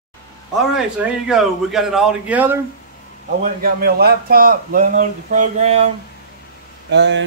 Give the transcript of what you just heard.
All right, so here you go. We got it all together. I went and got me a laptop, downloaded the program, and